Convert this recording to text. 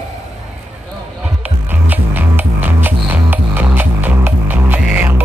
Ini yang